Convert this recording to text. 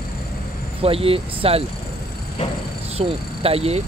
Foyer, salle sont taillés.